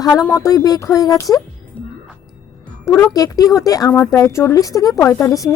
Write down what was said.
ভালো মতোই বেক হয়ে গেছে। পুরো কেকটি হতে আমার প্রায় 40 থেকে 45 মিনিট।